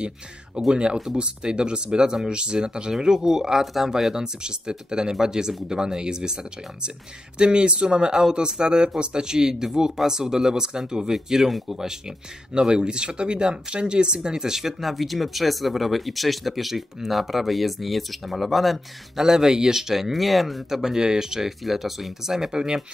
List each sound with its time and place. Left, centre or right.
0.7 s speech: right
7.3 s speech: right
8.1 s speech: centre
8.4 s speech: right; by 11.5 s centre
12.7 s speech: right
14.3 s speech: centre
19.1 s speech: centre
20.8 s speech: centre
21.6 s speech: centre
22.5 s speech: right